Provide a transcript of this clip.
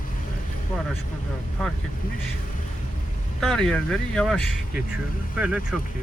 Evet, bu araç burada park etmiş. Dar yerleri yavaş geçiyoruz. Böyle çok iyi.